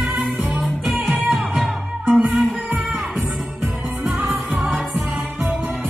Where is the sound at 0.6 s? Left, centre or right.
Centre.